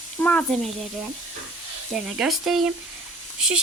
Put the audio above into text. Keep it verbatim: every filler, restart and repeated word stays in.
Malzemeleri gene göstereyim. Şu.